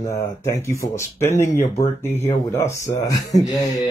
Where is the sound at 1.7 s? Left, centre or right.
Left.